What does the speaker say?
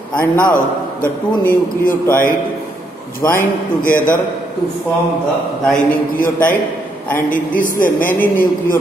And now the two nucleotide join together to form the dinucleotide, and in this way many